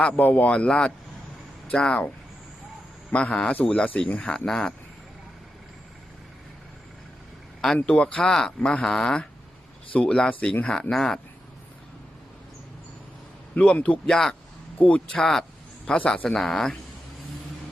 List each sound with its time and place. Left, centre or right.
0.0 s a man's voice: centre
3.1 s speech: centre
7.9 s speech: centre
13.6 s speech: centre
14.1 s speech: centre
14.8 s speech: centre
15.2 s speech: centre